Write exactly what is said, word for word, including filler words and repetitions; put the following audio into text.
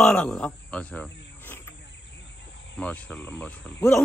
अच्छा, माशाअल्लाह माशाअल्लाह।